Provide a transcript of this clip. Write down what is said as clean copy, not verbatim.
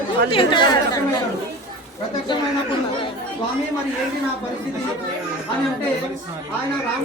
ప్రత్యక్షమైనప్పుడు స్వామి మరి ఏంటి నా పరిస్థితి అని అంటే ఆయన.